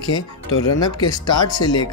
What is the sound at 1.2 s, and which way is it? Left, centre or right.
Speech, left.